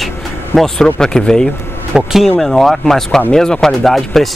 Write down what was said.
Mostrou para que veio, um pouquinho menor, mas com a mesma qualidade.